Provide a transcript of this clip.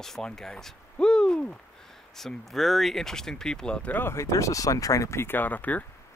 Fun, guys. Woo! Some very interesting people out there. Oh, hey, there's the sun trying to peek out up here.